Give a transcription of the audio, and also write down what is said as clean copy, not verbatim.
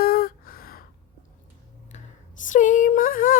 Shri.